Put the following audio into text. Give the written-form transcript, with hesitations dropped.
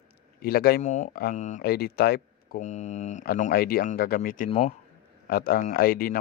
Ilagay mo ang ID type kung anong ID ang gagamitin mo at ang ID.